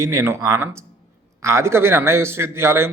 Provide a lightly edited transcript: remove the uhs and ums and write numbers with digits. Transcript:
నేను ఆనంద్. ఆదికవి నన్నయ్య విశ్వవిద్యాలయం.